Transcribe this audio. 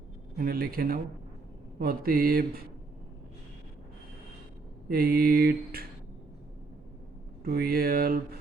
এখানে লিখে নাও, অতএব 8 12।